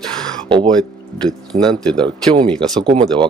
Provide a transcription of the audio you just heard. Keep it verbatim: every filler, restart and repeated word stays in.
覚える、なんて言うんだろう、興味がそこまで湧